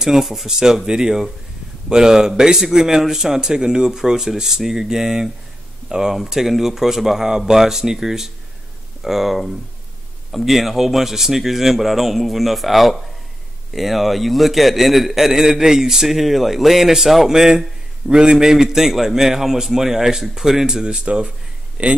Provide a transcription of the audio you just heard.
Tuned for sale video. But basically, man, I'm just trying to take a new approach to the sneaker game. Take a new approach about how I buy sneakers. I'm getting a whole bunch of sneakers in, but I don't move enough out. And you look at the end of the day, you sit here like laying this out, man, really made me think like, man, how much money I actually put into this stuff. And